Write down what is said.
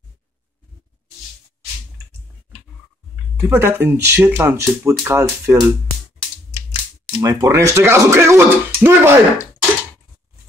Trebuie dat încet la început, că altfel nu mai pornește gazul, că e ud! Nu-i mai!